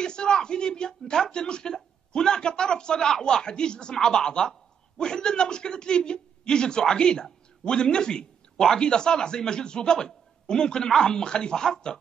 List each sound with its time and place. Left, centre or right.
0.0 s speech: centre